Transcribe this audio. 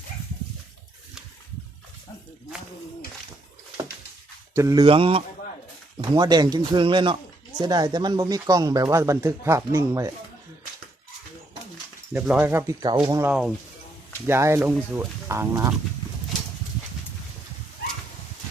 จนเหลืองเนาะ หัวแดงจึ่งขึ่งเลยเนาะ เสียดายแต่มันบ่มีกล้องแบบว่าบันทึกภาพนิ่งไว้ เรียบร้อยครับ พี่เก๋าของเรา ย้ายลงสู่อ่างน้ำ